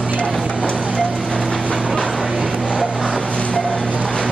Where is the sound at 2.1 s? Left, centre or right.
Centre.